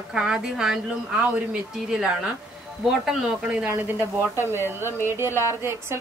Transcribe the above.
Khadi handloom ആ ഒരു മെറ്റീരിയലാണ്. ബോട്ടം നോക്കണം, ഇതാണ് ഇതിന്റെ ബോട്ടം വരുന്നത്. Medium, large, XL.